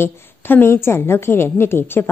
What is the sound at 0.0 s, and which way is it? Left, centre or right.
A woman's voice, left.